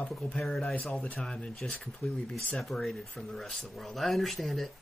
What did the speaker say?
Tropical paradise all the time and just completely be separated from the rest of the world. I understand it.